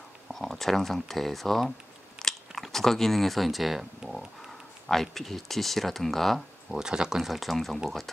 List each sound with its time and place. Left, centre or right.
0.3 s speech: centre
4.0 s a sound: centre
4.8 s speech: centre
6.7 s speech: centre